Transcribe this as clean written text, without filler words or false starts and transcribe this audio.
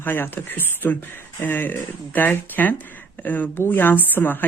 Hayata küstüm derken bu yansıma.